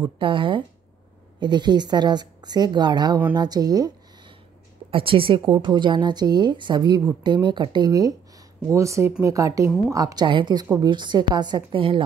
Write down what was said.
भुट्टा है। ये देखिए इस तरह से गाढ़ा होना चाहिए, अच्छे से कोट हो जाना चाहिए। सभी भुट्टे में कटे हुए गोल शेप में काटे हूँ। आप चाहें तो इसको बीच से काट सकते हैं।